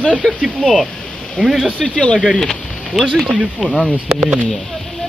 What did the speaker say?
Знаешь, как тепло? У меня же все тело горит. Ложи телефон. На, ну сними меня.